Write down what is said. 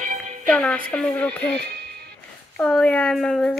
Don't ask, I'm a little kid. Oh yeah, I remember.